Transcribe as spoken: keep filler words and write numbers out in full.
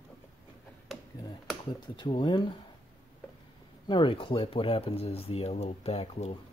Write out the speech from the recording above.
Gonna clip the tool in. Not really clip, what happens is the uh, little back little